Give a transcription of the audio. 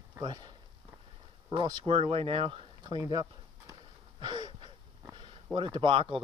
But we're all squared away now, cleaned up. What a debacle.